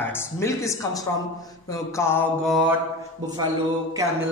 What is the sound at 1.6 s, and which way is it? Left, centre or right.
Mantra, centre.